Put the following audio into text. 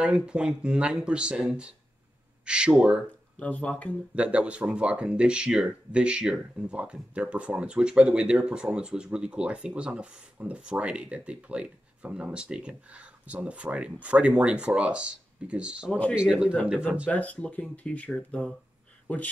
99.9% sure. That was Wacken? That was from Wacken this year in Wacken, their performance, which, by the way, their performance was really cool. I think it was on the Friday that they played, if I'm not mistaken. It was on the Friday morning for us, because I want you to get me the best looking t-shirt, though, which